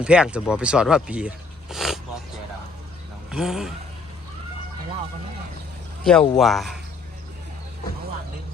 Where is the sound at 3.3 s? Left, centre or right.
Centre.